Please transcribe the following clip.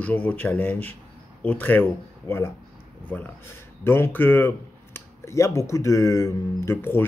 Vos challenges au très haut. Voilà. Voilà. Donc, il y a beaucoup de projets.